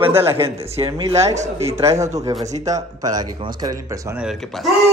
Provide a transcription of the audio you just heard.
Cuenta la gente, 100,000 likes y traes a tu jefecita para que conozca a él en persona y ver qué pasa.